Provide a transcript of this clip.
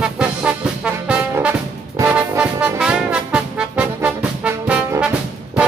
(no speech)